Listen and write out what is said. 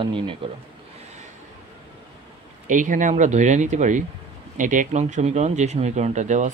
নির্ণয় করো। এইখানে আমরা ধরে নিতে পারি এটা ১ নং সমীকরণ, যে সমীকরণটা দেওয়া।